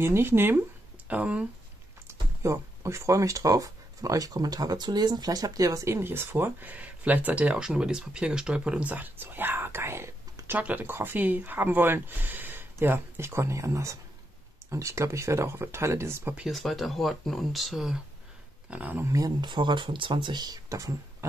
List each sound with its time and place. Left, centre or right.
0.0 s speech: right; by 1.5 s centre
2.0 s speech: right
7.5 s speech: centre; by 10.1 s right
10.6 s speech: right
16.4 s speech: centre
18.7 s speech: right
19.0 s speech: right
20.2 s speech: right
20.7 s speech: right